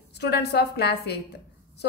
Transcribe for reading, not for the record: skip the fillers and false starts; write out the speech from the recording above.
Students of class 8th. So